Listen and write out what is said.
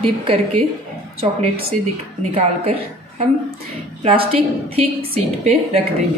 Dip करके chocolate से निकाल कर हम plastic thick sheet पे रख देंगे।